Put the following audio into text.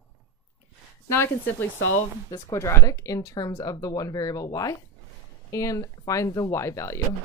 Now I can simply solve this quadratic in terms of the one variable y and find the y value.